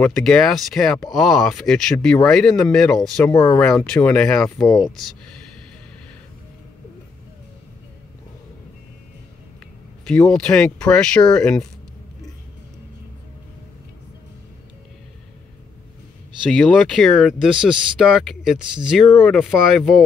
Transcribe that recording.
With the gas cap off, it should be right in the middle, somewhere around 2.5 volts. Fuel tank pressure, and so you look here, this is stuck, it's 0 to 5 volts.